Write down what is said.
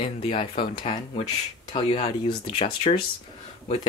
In the iPhone 10, which tell you how to use the gestures within.